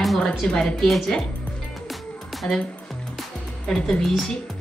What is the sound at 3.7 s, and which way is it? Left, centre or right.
Speech, centre.